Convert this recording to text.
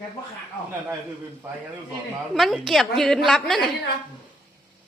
แกบ่ขาดออก นั่นไอ้คือเป็นไฟงั้นสอนมา มันเก็บยืนรับนั่นน่ะ นี่นะ